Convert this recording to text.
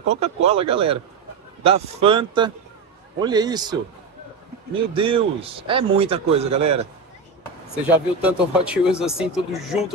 Coca-Cola, galera. Da Fanta. Olha isso. Meu Deus. É muita coisa, galera. Você já viu tanto Hot Wheels assim, tudo junto?